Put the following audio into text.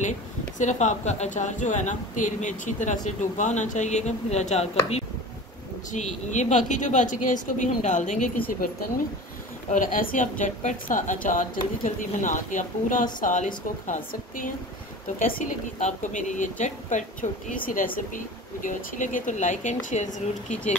सिर्फ आपका अचार जो है ना तेल में अच्छी तरह से डूबा होना चाहिएगा, फिर अचार कभी जी। ये बाकी जो बच गया इसको भी हम डाल देंगे किसी बर्तन में। और ऐसे आप झटपट सा अचार जल्दी जल्दी बना के आप पूरा साल इसको खा सकते हैं। तो कैसी लगी आपको मेरी ये झटपट छोटी सी रेसिपी? वीडियो अच्छी लगे तो like and share ज़रूर कीजिए।